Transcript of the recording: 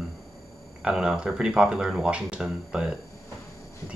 I don't know. They're pretty popular in Washington, but